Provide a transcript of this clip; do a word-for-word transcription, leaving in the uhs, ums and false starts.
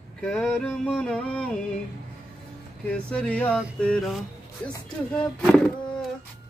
खैर मनाऊं केसरिया तेरा इश्क है पिया।